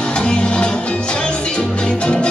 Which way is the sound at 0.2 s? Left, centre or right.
Left.